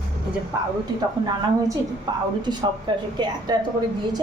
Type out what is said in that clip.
এই যে পাউরুটি তখন আনা হয়েছে, এই যে পাউরুটি সব কাজকে এত এত করে দিয়েছে।